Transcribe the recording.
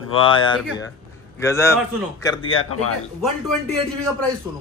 वाह यार भैया गजब, और सुनो कर दिया कमाल। 128 GB का प्राइस सुनो।